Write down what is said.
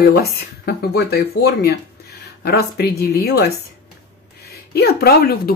В этой форме, распределилась. И отправлю в